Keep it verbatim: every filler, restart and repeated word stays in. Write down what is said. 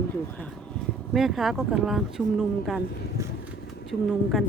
อยู่ค่ะ แม่ค้าก็กำลังชุมนุมกัน ชุมนุมกัน